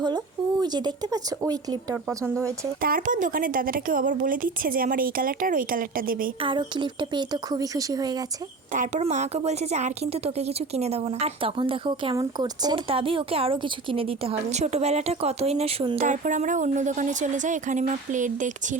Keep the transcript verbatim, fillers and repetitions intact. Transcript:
হলো। ওই যে দেখতে পাচ্ছ, ওই ক্লিপটা ওর পছন্দ হয়েছে। তারপর দোকানের দাদাটাকে আবার বলে দিচ্ছে যে আমার এই কালারটা আর ওই কালারটা দেবে। আরও ক্লিপটা পেয়ে তো খুবই খুশি হয়ে গেছে। তারপর মাকে বলছে যে আর কিন্তু তোকে কিছু কিনে দেবো না। আর তখন দেখো ও কেমন করছে, ওর দাবি ওকে আরও কিছু কিনে দিতে হবে। ছোটবেলাটা কতই না সুন্দর। তারপর আমরা অন্য দোকানে চলে যাই। এখানে মা প্লেট দেখছিল।